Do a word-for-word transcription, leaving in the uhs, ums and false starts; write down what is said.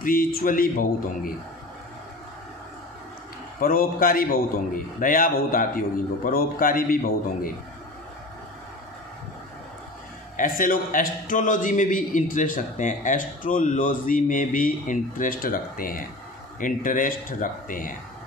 Spiritually बहुत होंगे, परोपकारी बहुत होंगे, दया बहुत आती होगी इनको, परोपकारी भी बहुत होंगे। ऐसे लोग एस्ट्रोलॉजी में भी इंटरेस्ट रखते हैं, एस्ट्रोलॉजी में भी इंटरेस्ट रखते हैं, इंटरेस्ट रखते हैं।